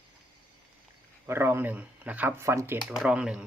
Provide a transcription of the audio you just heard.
รอง1นะครับ ฟัน7รอง1